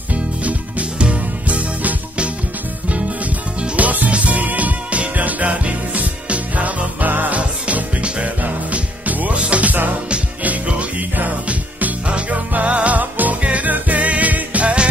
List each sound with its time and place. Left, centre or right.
0.1 s music: right
3.7 s music: right